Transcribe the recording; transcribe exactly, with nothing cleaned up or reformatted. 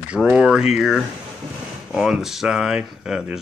Drawer here on the side. Uh, there's